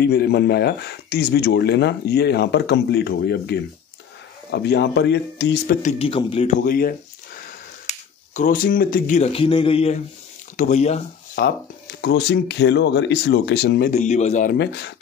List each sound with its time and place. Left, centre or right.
0.0 s speech: left
5.8 s speech: left
6.6 s speech: left
8.4 s speech: left
12.0 s speech: left